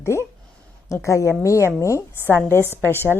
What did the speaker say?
ఇంకా యమ్మీ యమ్మీ Sunday special.